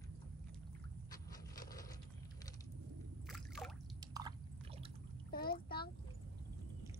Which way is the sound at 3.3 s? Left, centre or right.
Centre.